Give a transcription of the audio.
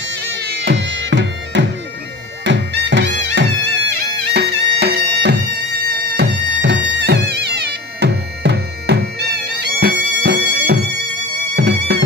(no speech)